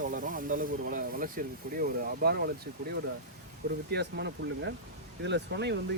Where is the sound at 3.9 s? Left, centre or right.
Right.